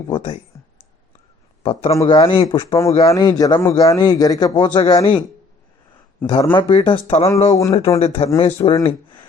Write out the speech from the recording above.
పోతాయి. పత్రము కానీ, పుష్పము కానీ, జలము కానీ, గరికపోచ కానీ ధర్మపీఠ స్థలంలో ఉన్నటువంటి ధర్మేశ్వరుని